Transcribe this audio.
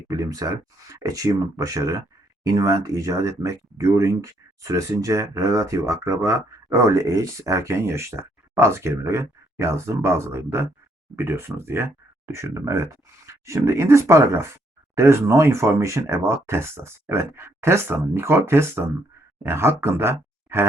Bilimsel, achievement başarı, invent icat etmek, during süresince, relative akraba, early age erken yaşlar. Bazı kelimeleri yazdım, bazılarını da biliyorsunuz diye düşündüm. Evet. Şimdi in this paragraph there is no information about Tesla's. Evet, Tesla'nın, Nikola Tesla'nın hakkında.